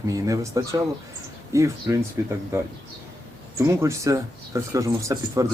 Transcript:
Мені не вистачало, і в принципі так далі. Тому хочеться, так скажемо, все підтвердити.